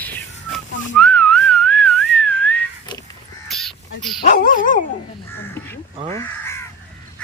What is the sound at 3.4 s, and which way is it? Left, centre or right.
Dog, centre.